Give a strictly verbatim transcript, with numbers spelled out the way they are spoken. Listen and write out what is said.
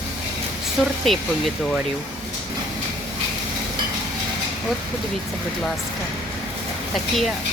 Сорти помідорів. От подивіться, будь ласка, такі.